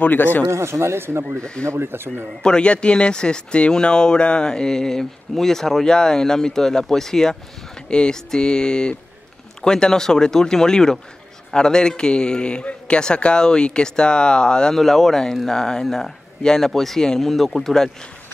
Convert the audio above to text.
Publicación. Dos premios nacionales y una publicación nueva. Bueno, ya tienes una obra muy desarrollada en el ámbito de la poesía. Cuéntanos sobre tu último libro, Arder, que has sacado y que está dando la hora ya en la poesía, en el mundo cultural.